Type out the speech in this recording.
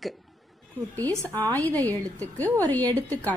குட்டீஸ், ஆயுத எழுத்துக்கு ஒரு எடுத்துக்காட்டு.